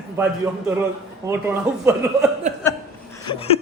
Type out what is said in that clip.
ભાજી આમ તો રોજ વટોણા ઉપર રોજ.